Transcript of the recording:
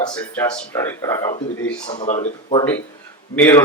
Set చేస్తుంటాడు ఇక్కడ. కాబట్టి విదేశీ సంబంధాలు వెతుక్కోండి. మీరు.